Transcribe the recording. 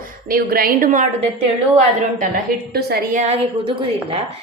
ನೀವು ಗ್ರೈಂಡ್ ಮಾಡುದೇ ತೆಳು ಆದ್ರೆ ಉಂಟಲ್ಲ, ಹಿಟ್ಟು ಸರಿಯಾಗಿ ಹುದುಗುದಿಲ್ಲ.